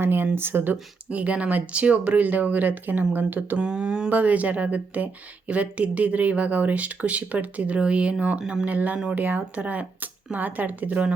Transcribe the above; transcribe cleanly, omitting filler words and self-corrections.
ಅನಿಸೋದು. ಈಗ ನಮ್ಮ ಅಜ್ಜಿ ಒಬ್ಬರು ಇಲ್ಲದೆ ಹೋಗಿರೋದಕ್ಕೆ ನಮಗಂತೂ ತುಂಬ ಬೇಜಾರಾಗುತ್ತೆ. ಇವತ್ತಿದ್ದಿದ್ರೆ ಇವಾಗ ಅವ್ರು ಎಷ್ಟು ಖುಷಿ ಪಡ್ತಿದ್ರು ಏನೋ, ನಮ್ಮನ್ನೆಲ್ಲ ನೋಡಿ ಯಾವ ಥರ ಮಾತಾಡ್ತಿದ್ರು.